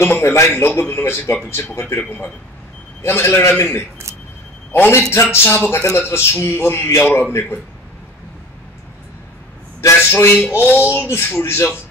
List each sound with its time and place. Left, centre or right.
0.0 s a man's voice: left
3.0 s a man's voice: left
9.8 s a man's voice: left